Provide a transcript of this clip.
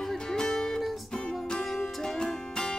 Grown as the winter.